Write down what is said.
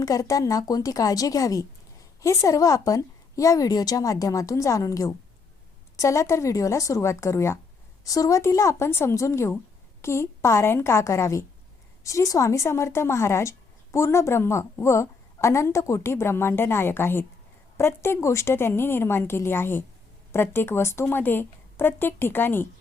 करताना कोणती काळजी घ्यावी, हे सर्व आपण या व्हिडिओच्या माध्यमातून जाणून घेऊ. चला तर व्हिडिओला सुरुवात करूया. सुरुवातीला आपण समजून घेऊ की पारायण का करावे. श्री स्वामी समर्थ महाराज पूर्ण ब्रह्म व अनंत कोटी ब्रह्मांड नायक आहेत. प्रत्येक गोष्ट त्यांनी निर्माण केली आहे. प्रत्येक वस्तूमध्ये, प्रत्येक ठिकाणी.